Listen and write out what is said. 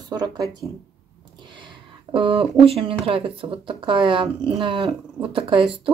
41. Очень мне нравится вот такая история.